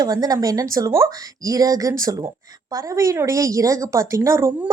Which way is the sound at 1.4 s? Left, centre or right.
Right.